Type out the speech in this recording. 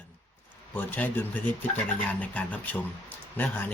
โปรดใช้ดุลพินิจพิจารณาในการรับชม เนื้อหาใน